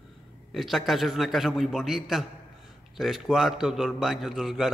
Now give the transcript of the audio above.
Esta casa es una casa muy bonita, 3 cuartos, 2 baños, 2 garajes.